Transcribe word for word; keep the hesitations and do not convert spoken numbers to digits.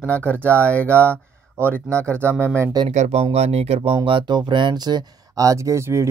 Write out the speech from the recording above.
इतना खर्चा आएगा और इतना खर्चा मैं मेंटेन कर पाऊँगा नहीं कर पाऊँगा। तो फ्रेंड्स आज के इस वीडियो।